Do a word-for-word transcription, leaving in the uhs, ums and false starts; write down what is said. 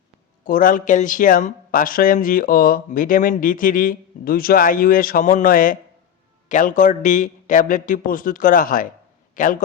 Coral calcium পাঁচশো MG ও vitamin D three দুইশো IU এর সমন্বয়ে ক্যালকর ডি ট্যাবলেটটি প্রস্তুত করা হয়। ক্যালকর।